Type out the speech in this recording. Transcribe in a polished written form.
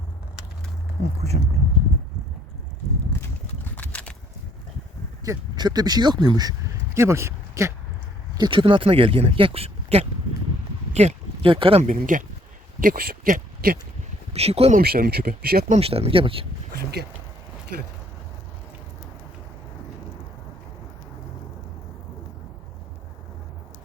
Hı, kuzum benim. Gel. Çöpte bir şey yok muymuş? Gel bakayım. Gel. Gel çöpün altına gel gene. Gel kuzum. Gel. Gel. Gel karam benim gel. Gel kuzum gel. Gel. Bir şey koymamışlar mı çöpe? Bir şey atmamışlar mı? Gel bakayım. Kuzum gel. Gel hadi.